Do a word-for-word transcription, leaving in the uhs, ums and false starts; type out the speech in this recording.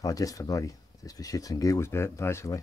Oh, just for bloody, just for shits and giggles, basically.